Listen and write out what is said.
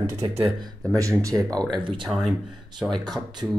To take the measuring tape out every time. So I cut to